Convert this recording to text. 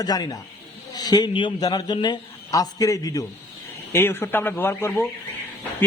জানি না, সেই নিয়ম জানার জন্যে আজকের এই ভিডিও। এই ওষুধটা আমরা ব্যবহার করব।